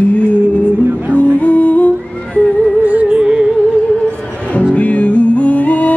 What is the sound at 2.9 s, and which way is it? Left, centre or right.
Music, right.